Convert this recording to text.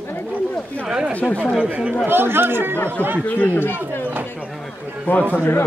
Sono piccini. Forza.